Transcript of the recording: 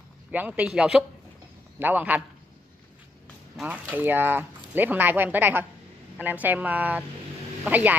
Gắn ti dầu xúc đã hoàn thành. Đó, thì clip hôm nay của em tới đây thôi. Anh em xem có thấy dài.